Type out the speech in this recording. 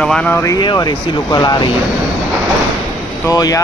रवाना हो रही है और एसी लोकल आ रही है। तो यार।